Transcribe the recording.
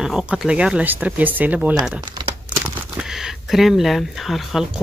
Ovqatlarga aralashtirib yesanglar bo'ladi. Kremlar har xil.